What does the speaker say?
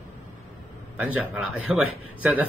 品嚐㗎啦，因為實在。